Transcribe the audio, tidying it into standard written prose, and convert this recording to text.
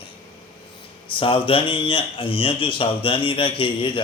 સાવધાની અહીંયા જો સાવધાની રાખીએ એ જ.